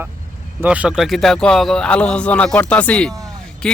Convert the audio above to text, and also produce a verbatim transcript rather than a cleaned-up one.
দর্শকরা কি তা আলোচনা করতাছি। কি?